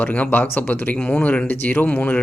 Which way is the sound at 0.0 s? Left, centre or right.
Left.